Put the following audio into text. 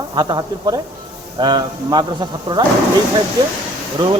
হাতাহাতির পরে মাদ্রাসা ছাত্ররা এই সাইড দিয়ে রুহুল।